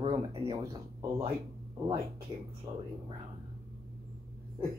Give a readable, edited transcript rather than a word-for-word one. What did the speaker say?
Room, and there was a light came floating round.